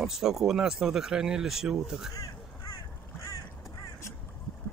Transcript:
Вот столько у нас на водохранилище уток.